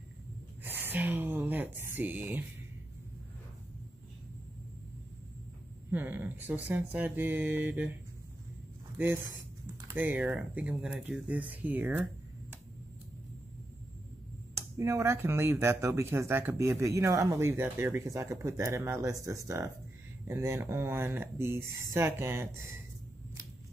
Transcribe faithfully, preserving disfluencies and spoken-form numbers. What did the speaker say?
So let's see. Hmm. So since I did this there, I think I'm gonna do this here. You know what? I can leave that though, because that could be a bit, you know, I'm gonna leave that there because I could put that in my list of stuff. And then on the second